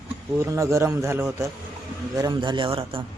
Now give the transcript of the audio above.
पूर्ण गरम झालं होतं. गरम झाल्यावर आता.